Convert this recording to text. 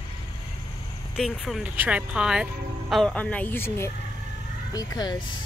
Thing from the tripod. Oh, I'm not using it because.